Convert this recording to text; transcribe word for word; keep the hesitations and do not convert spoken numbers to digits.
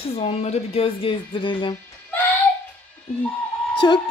Onlara bir göz gezdirelim. Çok.